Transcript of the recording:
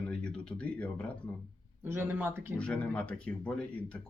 Їду туди і обратно. Вже нема таких болей. Вже нема таких болей і такого.